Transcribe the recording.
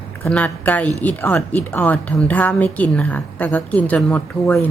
ขนาดไก่อิดออดอิดออดทำท่าไม่กินนะคะ แต่ก็กินจนหมดถ้วย